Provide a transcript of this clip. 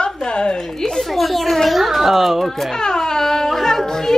Love those. You just want to see. Oh, okay. Oh, how cute.